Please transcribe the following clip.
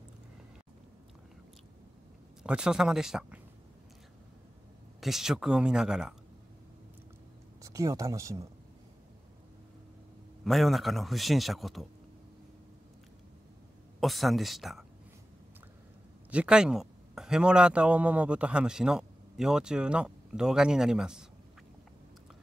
ごちそうさまでした。月食を見ながら月を楽しむ真夜中の不審者ことおっさんでした。次回もフェモラータオオモモブトハムシの幼虫の動画になります。